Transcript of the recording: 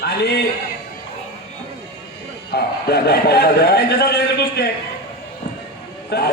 आणि हा, द्या द्या, पाहुणा द्या. त्यांच्या सौजन्याने कुस्ती आहे.